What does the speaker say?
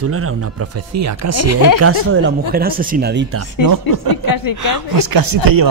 Título era una profecía, casi, el caso de la mujer asesinadita, ¿no? Sí, casi, casi. Pues casi te lleva.